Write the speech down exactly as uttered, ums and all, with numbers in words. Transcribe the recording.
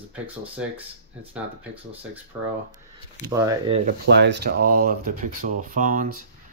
The Pixel six, it's not the Pixel six Pro, but it applies to all of the Pixel phones.